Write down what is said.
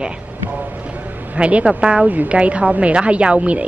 嘅，係呢一個鮑魚雞湯味啦，係幼麵嚟。